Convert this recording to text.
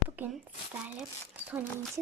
Bugün sizlerle Sony'nin.